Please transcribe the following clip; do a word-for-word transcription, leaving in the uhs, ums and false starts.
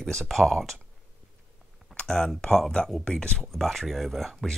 This apart, and part of that will be to swap the battery over, which is